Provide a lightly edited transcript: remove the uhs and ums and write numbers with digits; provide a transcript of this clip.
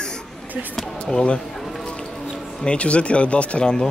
Vole. Neću uzeti, ali dosta random.